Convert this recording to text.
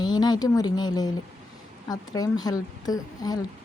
മെയിനായിട്ട് മുരിങ്ങയിലയിൽ അത്രയും ഹെൽത്ത്.